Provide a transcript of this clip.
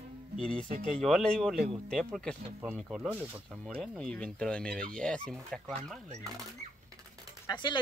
Y dice que yo le digo, le gusté porque por mi color, por ser moreno y dentro de mi belleza y muchas cosas más, le digo. Así le